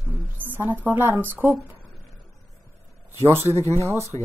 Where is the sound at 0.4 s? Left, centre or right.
Right.